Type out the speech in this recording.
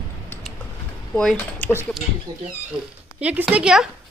वही उसके ये किसने किया?